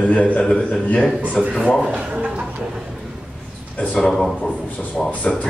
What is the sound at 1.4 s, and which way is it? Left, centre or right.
Speech, centre.